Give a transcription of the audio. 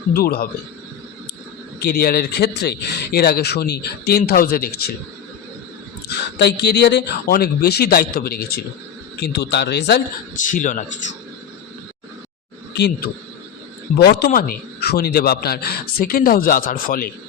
দূর হবে। কেরিয়ারের ক্ষেত্রে এর আগে শনি 10th হাউসে দেখছিল, তাই কেরিয়ারে অনেক বেশি দায়িত্ব বেড়ে গেছিলো, কিন্তু তার রেজাল্ট ছিল না কিছু। কিন্তু বর্তমানে শনিদেব আপনার সেকেন্ড হাউসে আসার ফলে।